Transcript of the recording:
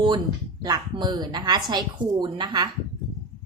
ณหลักหมื่นนะคะ ใช้คูณนะคะ